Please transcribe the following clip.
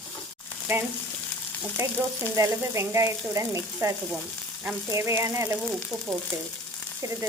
Friends, முட்டைக்கோஸ் இந்த அளவு வெங்காயத்துடன் மிக்ஸ் ஆக்குவோம். நாம் தேவையான அளவு உப்பு போட்டு சிறிது.